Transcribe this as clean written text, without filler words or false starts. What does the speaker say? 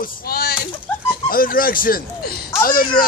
One. Other direction. Other direction.